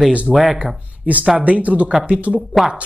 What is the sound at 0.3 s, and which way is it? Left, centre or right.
Speech, centre.